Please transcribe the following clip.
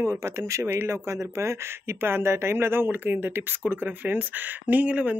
ஒரு 10 நிமிஷம் வெயிலில் உட்காந்துருப்பேன். இப்போ அந்த டைமில் தான் உங்களுக்கு இந்த டிப்ஸ் கொடுக்குறேன் ஃப்ரெண்ட்ஸ். நீங்களும் வந்து.